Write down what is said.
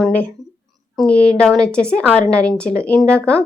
ఈ డౌన్ వచ్చేసి 6.5 ఇంచులు. ఇందాక